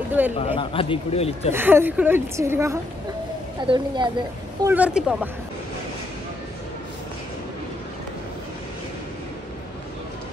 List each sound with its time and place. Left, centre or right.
0.4 s a man's voice: centre
1.5 s a woman's voice: centre
4.6 s speech: centre